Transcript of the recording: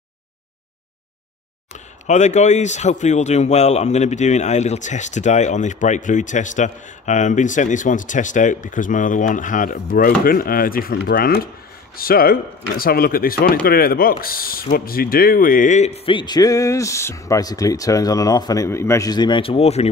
Hi there guys, hopefully you're all doing well. I'm going to be doing a little test today on this brake fluid tester. Been sent this one to test out because my other one had broken, a different brand. So let's have a look at this one. It's got it out of the box. What does it do? It features, basically it turns on and off and it measures the amount of water in your